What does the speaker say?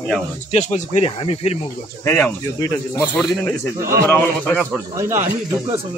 त्यसपछि फेरि हामी फेरि मुभ गर्छौँ। फेरि आउनु। यो दुईटा जिल्ला। म छोड्दिनँ नि त्यसरी, तपाईँ आउनु, म कहाँ छोड्छु? होइन, हामी ढुक्क छौँ।